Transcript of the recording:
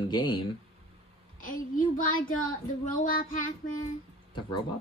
Game. And you buy the robot Pac-Man. The robot?